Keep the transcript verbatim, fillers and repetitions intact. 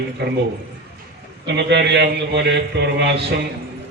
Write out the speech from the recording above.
കർമ്മവും. നമുക്കറിയാവുന്ന പോലെ ഒക്ടോബർ മാസം.